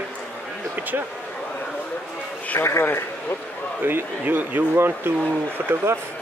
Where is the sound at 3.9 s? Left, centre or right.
Right.